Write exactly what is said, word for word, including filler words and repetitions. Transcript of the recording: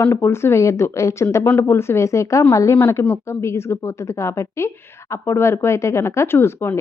పులుసు వేయద్దు. చింతపండు పులుసు వేసాక మళ్ళీ మనకి ముక్క బిగుసుకుపోతుంది కాబట్టి అప్పటి వరకు అయితే కనుక చూసుకోండి.